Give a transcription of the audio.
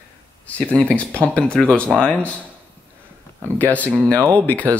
See if anything's pumping through those lines. I'm guessing no, because